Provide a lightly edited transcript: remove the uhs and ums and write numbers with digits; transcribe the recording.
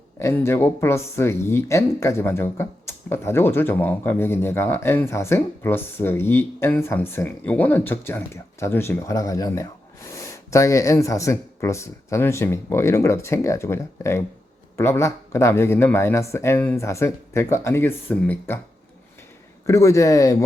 n제곱 플러스 2n까지만 적을까? 뭐 다 적어주죠 뭐. 그럼 여기 얘가 n4승 플러스 2n3승. 요거는 적지 않을게요. 자존심이 허락하지 않네요. 자, 이게 n4승 플러스 자존심이 뭐 이런 거라도 챙겨야죠, 그죠? 예, blah blah. 그 다음 여기 있는 마이너스 n4승 될 거 아니겠습니까? 그리고 이제.